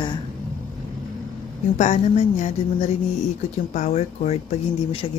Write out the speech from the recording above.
Yung paa naman niya, dun mo na rin iikot yung power cord pag hindi mo siya.